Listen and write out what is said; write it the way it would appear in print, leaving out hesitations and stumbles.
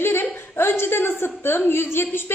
Önceden ısıttığım 175